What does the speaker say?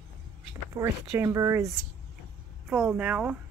The fourth chamber is full now.